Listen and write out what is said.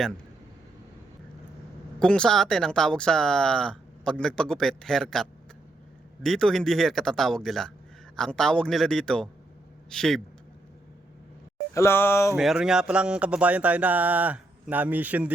Yan. Kung sa atin ang tawag sa pag nagpagupit, haircut. Dito hindi haircut ang tawag nila. Ang tawag nila dito, shave. Hello! Meron nga palang kababayan tayo na mission.